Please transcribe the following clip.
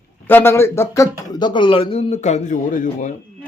ഇതാ ഇതൊക്കെ ഉള്ള ഇന്ന് കഴിഞ്ഞ് ചോറ് കഴിച്ചു പോകാൻ.